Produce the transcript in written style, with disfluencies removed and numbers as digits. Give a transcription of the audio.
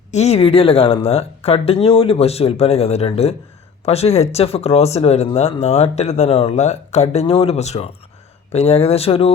ഈ വീഡിയോയിൽ കാണുന്ന കടിഞ്ഞൂല് പശു വിൽപ്പനയ്ക്ക് വന്നിട്ടുണ്ട്. പശു HF ക്രോസിൽ വരുന്ന നാട്ടിൽ തന്നെയുള്ള കടിഞ്ഞൂല് പശുവാണ്. അപ്പോൾ ഇനി ഏകദേശം ഒരു